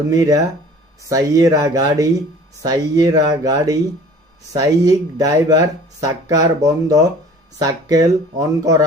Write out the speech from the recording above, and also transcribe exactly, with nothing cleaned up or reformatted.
আলমিরা, সাইয়েরা গাড়ি, সাইয়েরা গাড়ি, সাইয়িক ড্রাইভার, সাক্কার বন্ধ, সাক্কেল অন করা।